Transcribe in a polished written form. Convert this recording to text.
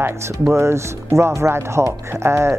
Was rather ad hoc.